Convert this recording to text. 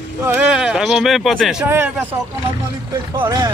Tá bom mesmo, Potência? Aí, pessoal, o canal do meu amigo Pedro Forense.